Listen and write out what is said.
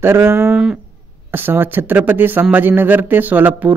तर छत्रपती संभाजीनगर ते सोलापूर.